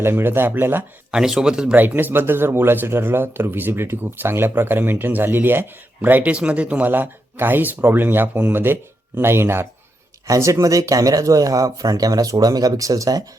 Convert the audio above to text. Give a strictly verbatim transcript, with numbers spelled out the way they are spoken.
मिळत आहे आपल्याला. आणि सोबतच ब्राईटनेसबद्दल जर बोलायचं ठरलं तर व्हिजिबिलिटी खूप चांगल्या प्रकारे मेंटेन झालेली आहे. ब्राईटनेसमध्ये तुम्हाला काहीच प्रॉब्लेम या फोनमध्ये नाही येणार. हँडसेटमध्ये कॅमेरा जो आहे, हा फ्रंट कॅमेरा सोळा मेगापिक्सलचा आहे.